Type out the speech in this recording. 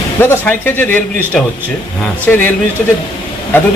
দাদা, সাঁইথিয়া যে রেল ব্রিজটা হচ্ছে, সেই রেল ব্রিজটা যে এতদিন